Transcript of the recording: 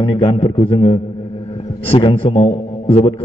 बिथांनि गानफोरखौ जोङो सिगां समाव जोबोद।